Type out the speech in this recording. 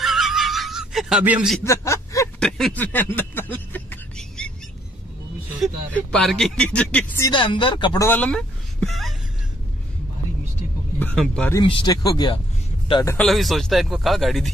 अभी हम सीधा ट्रेन में अंदर डाल, वो भी सोचता है पार्किंग की जगह सीधा अंदर कपड़ों वालों में। भारी मिस्टेक हो गया, भारी मिस्टेक हो गया। टाटा वाला भी सोचता है इनको कहाँ गाड़ी दी।